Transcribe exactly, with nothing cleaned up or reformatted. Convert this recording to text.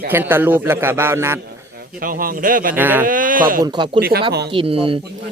แคนตาลูปแล้วก็บ่าวนัด เข้าห้องเด้อบัดนี้ อ่า เด้อ ขอบคุณขอบคุณผู้มากิน